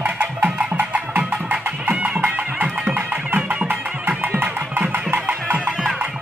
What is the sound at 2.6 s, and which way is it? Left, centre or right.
Music, right.